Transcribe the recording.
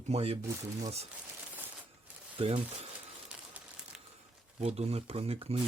Має бути у нас тент водонепроникний.